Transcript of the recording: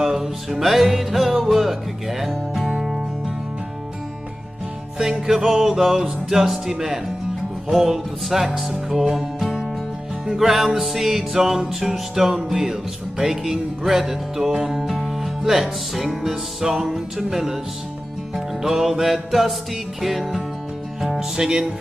Those who made her work again. Think of all those dusty men who hauled the sacks of corn and ground the seeds on two stone wheels for baking bread at dawn. Let's sing this song to millers and all their dusty kin, and sing in